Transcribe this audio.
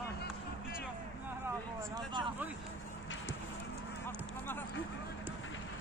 Pičo, já jsem ti nahrál, vole, nazdar.